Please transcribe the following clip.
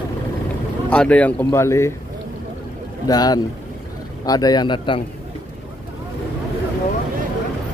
Ada yang kembali dan ada yang datang.